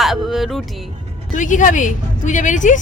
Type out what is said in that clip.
রুটি। তুই কি খাবি? তুই যে বেরিয়েছিস?